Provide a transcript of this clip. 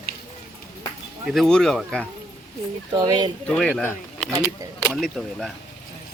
இது ஊறுகாவாக்கா? இது துவையல். துவையலா? மல்லி துவையலா?